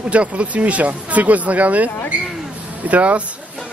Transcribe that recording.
Udział w produkcji Misia. Twój głos jest nagrany. Tak. I teraz?